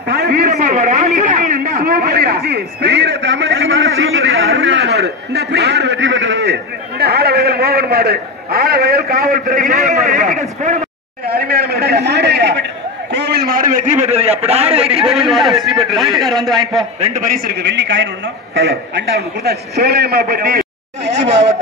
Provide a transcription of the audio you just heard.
வீரமா மாடு. சூப்பரியா. வீர தமிழச்சி மாடு சூப்பரியா. அருமையான மாடு. மாடு வெற்றி பெற்றது. ஆலவயல் மோகன் மாடு. ஆலவயல் காவல்துறை மோகன் மாடு. அருமையான மாடு. கோவில் மாடு வெற்றி பெற்றது. கோவில் மாடு வெற்றி பெற்றது. மாட்டுக்கார் வந்து வாங்கிப்போ. ரெண்டு பரிசு இருக்கு. வெள்ளி காயின் ஒண்ணு, அண்டா ஒண்ணு கொடுத்தாச்சு. சோலையம்மாப்பட்டி திருச்சி மாவட்டம்.